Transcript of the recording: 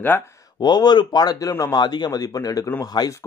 ஒவ்வொரு பாடத்திலும் நம்ம அதிக மதிப்பெண் எடுக்கணும். ஹை.